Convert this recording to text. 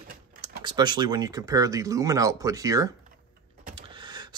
Especially when you compare the lumen output here.